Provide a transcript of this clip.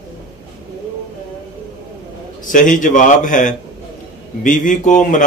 सही जवाब है बीवी को।